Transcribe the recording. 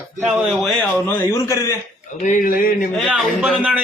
ಇವ್ರನ್ ಕರೀರಿ. ಉಪ ನೋಂದಣಿ.